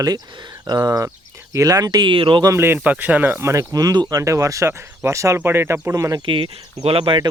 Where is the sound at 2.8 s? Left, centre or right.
Right.